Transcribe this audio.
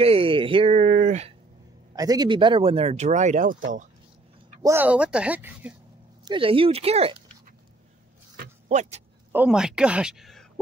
Okay, here, I think it'd be better when they're dried out though. Whoa, what the heck? Here's a huge carrot. What? Oh my gosh.